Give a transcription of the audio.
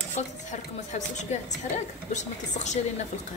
بقاو تتحركوا ما تحبسوش كاع التحراك باش ما تلصقش لينا في القالب.